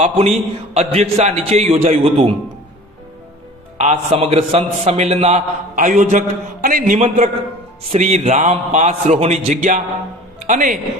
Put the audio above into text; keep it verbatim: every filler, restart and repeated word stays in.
બાપુની અધ્યક્ષતા નીચે યોજાયું હતું. આ સમગ્ર સંત સંમેલનના આયોજક અને નિમંત્રક શ્રી રામ પાસ રહોની જગ્યા અને.